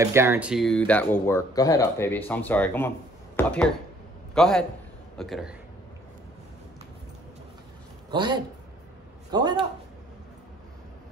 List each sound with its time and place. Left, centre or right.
0.0 s a man's voice: centre
8.1 s speech: centre